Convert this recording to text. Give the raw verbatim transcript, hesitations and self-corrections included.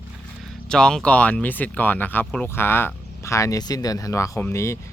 จองก่อนมีสิทธิ์ก่อนนะครับคุณลูกค้าภายในสิ้นเดือนธันวาคมนี้